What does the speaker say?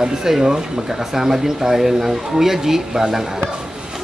Sabi sa'yo, magkakasama din tayo ng Kuya G balang araw.